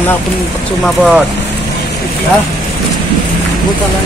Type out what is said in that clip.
Nah, pun percuma, Bot. Ya.